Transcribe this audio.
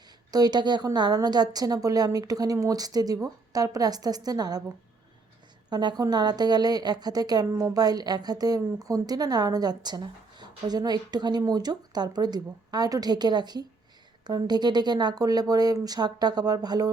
তো এটাকে এখন নাড়ানো যাচ্ছে না বলে আমি একটুখানি মজতে দিব, তারপরে আস্তে আস্তে নাড়াবো। কারণ এখন নাড়াতে গেলে এক হাতে মোবাইল, এক হাতে খুন্তি না নাড়ানো যাচ্ছে না, ওই জন্য একটুখানি মজুক তারপরে দিব। আর একটু ঢেকে রাখি, কারণ ঢেকে ঢেকে না করলে পরে শাকটা আবার ভালো।